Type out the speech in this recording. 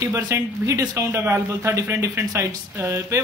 50% भी discount available था different different sites पे।